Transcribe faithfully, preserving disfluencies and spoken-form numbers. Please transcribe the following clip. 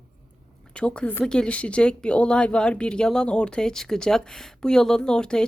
Çok hızlı gelişecek bir olay var, bir yalan ortaya çıkacak. Bu yalanın ortaya